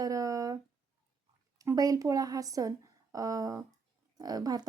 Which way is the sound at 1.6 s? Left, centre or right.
Right.